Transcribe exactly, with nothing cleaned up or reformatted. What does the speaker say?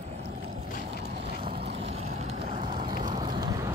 (no speech)